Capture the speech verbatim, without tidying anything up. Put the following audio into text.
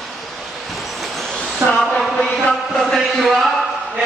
さあ、トップに立った選手は。